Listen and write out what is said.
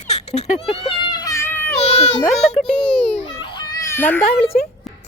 നന്ദക്കുട്ടി, നന്ദാ വിളിച്ചേ.